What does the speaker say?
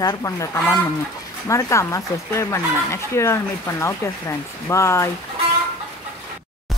Share பண்ணுங்கள், comment பண்ணுங்கள், மறக்காமல் சப்ஸ்கிரைப் பண்ணுங்கள். நெக்ஸ்ட் வீடியோவில் மீட் பண்ணலாம். Okay friends, bye.